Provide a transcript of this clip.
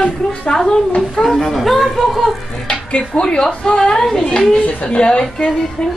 Han cruzado nunca. No, tampoco. Qué curioso, ¿eh? Y ya ves que dicen.